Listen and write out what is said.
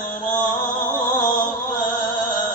ترابا.